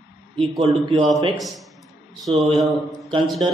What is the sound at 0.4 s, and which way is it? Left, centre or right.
Speech, right.